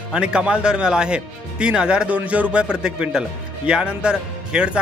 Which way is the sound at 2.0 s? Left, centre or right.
Right.